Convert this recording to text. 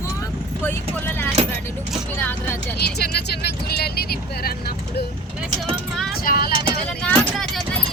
పోయి పుల్లలు వేస్తున్నాడు నువ్వు మీ నాగరాజు. ఈ చిన్న చిన్న గుళ్ళన్నీ తిప్పారు అన్నప్పుడు. శివమ్మ చాలానే ఉంది. నాగరాజు అన్న.